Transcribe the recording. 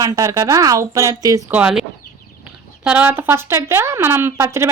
అంటారు కదా, ఆ ఉప్పు అనేది తీసుకోవాలి. తర్వాత ఫస్ట్ అయితే మనం పచ్చడి.